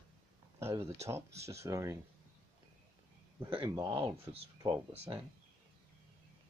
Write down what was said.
Over the top, it's just very, very mild for 12%.